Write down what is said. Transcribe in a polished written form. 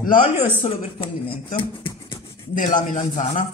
L'olio è solo per condimento della melanzana.